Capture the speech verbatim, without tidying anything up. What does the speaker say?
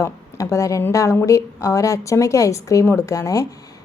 അപ്പോൾ അതാ രണ്ടാളും കൂടി ഓരോ അച്ചമ്മയ്ക്ക് ഐസ്ക്രീം കൊടുക്കുകയാണേ.